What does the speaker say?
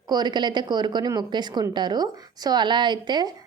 కోరికలు అయితే కోరుకొని మొక్కేసుకుంటారు. సో అలా అయితే.